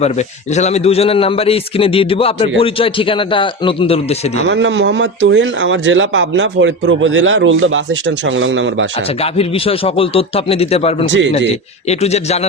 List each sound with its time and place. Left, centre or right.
0.0 s a man's voice: left
4.4 s speech: right
9.2 s a man's voice: left
11.0 s speech: right
11.9 s a man's voice: left